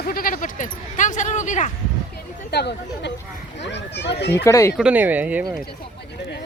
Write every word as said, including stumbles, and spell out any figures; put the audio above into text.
Photo काढ पटकन. थांब, सरळ उभी राहा. इकडे, इकडून येऊया. हे बघ.